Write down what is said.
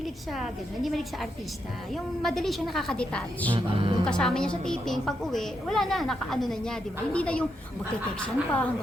Mahilig sa gano'n, hindi mahilig sa artista. Yung madali siya nakaka-detach. Yung kasama niya sa taping, pag uwi, wala na, nakaano na niya, di ba? Hindi na yung magte-textan pa hanggang